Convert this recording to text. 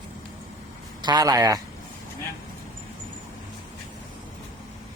ค่าอะไรอ่ะ เนี่ย